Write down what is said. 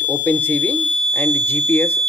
OpenCV and GPS.